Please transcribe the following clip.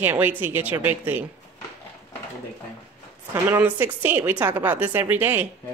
Can't wait till you get your big thing. What big thing? It's coming on the 16th. We talk about this every day.